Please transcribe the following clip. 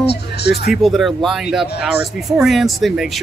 There's people that are lined up hours beforehand, so they make sure